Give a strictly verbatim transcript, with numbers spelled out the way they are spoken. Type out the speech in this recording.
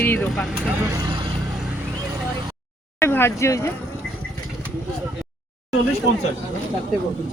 দোকান ভাজছে ওই যে। চল্লিশ পঞ্চাশ।